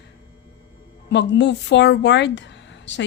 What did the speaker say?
Mag-move forward sa